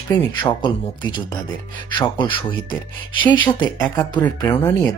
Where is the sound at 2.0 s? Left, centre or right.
Centre.